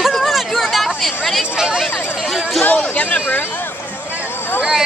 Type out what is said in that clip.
Hold on, do her back then. Ready? You have enough room? All right.